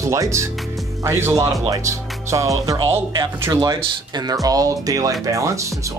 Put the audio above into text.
Lights, I use a lot of lights. So they're all Aputure lights and they're all daylight balanced. And so